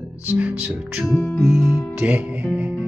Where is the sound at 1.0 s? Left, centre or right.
Left.